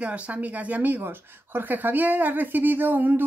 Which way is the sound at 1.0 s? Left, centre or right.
Right.